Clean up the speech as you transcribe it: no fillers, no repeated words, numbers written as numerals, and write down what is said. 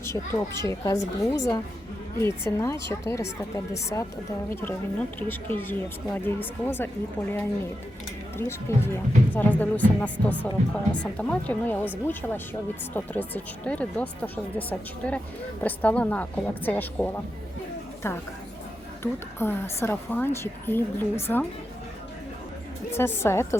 Чи топ, чи якась блуза. І ціна 459 гривень. Ну, трішки є. В складі віскоза і поліамід. Трішки є. Зараз дивлюся на 140 сантиметрів. Ну, я озвучила, що від 134 до 164 представлена колекція школа. Так, тут сарафанчик і блуза. Це сет.